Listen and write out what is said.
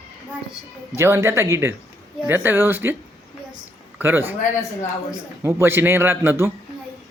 भारी शिकवतात. जेवण देता की इथं? देता व्यवस्थित? यस. खरंच? सगळं आवडलं. उपाशी नाही राहत ना तू? नाही.